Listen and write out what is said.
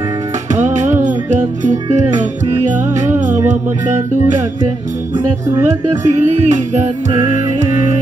ආගන්තුක අපි ආවම කඳුරට නැතුවද පිළිගන්නේ?